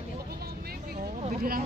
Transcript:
Oo, biglang.